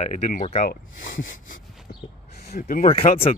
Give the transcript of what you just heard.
It didn't work out. It didn't work out so